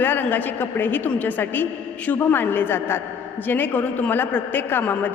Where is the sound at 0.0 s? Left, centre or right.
Left.